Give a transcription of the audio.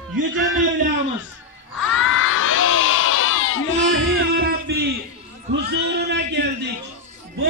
Yüce Mevlamız. Amin. İlahi ya Rabbi, huzuruna geldik.